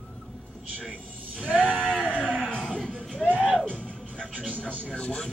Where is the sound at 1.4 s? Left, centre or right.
Right.